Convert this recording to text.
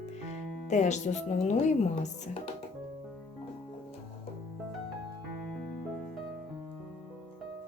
Теж з основної маси.